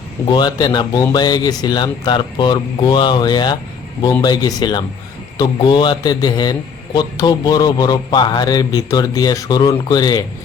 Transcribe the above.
গোয়াতে না, বোম্বাইয়ে গেছিলাম, তারপর গোয়া হইয়া বোম্বাই গেছিলাম। তো গোয়াতে দেখেন কত বড় বড় পাহাড়ের ভিতর দিয়ে সরণ করে।